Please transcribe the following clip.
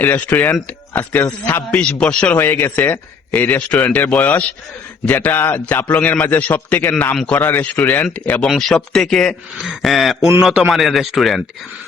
Restaurant আজকে 26 বছর হয়ে গেছে এই রেস্টুরেন্টের বয়স, যেটা জাফলং এর মাঝে সব থেকে নাম করা রেস্টুরেন্ট এবং সব থেকে উন্নত মানের রেস্টুরেন্ট।